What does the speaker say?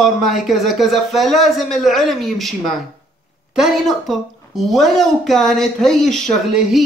معي كذا كذا، فلازم العلم يمشي معي. تاني نقطة، ولو كانت هي الشغلة هي.